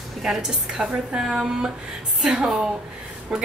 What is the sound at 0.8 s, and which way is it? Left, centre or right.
Speech, right.